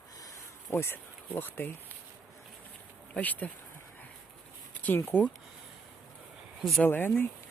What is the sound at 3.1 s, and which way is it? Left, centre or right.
Speech, left.